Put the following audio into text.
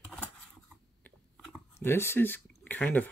This is kind of